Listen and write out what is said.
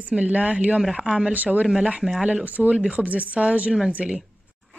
بسم الله. اليوم راح أعمل شاورما لحمة على الأصول بخبز الصاج المنزلي.